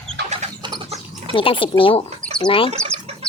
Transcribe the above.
มีตั้ง10 นิ้วเห็นไหม